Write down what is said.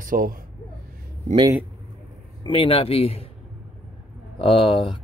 So may not be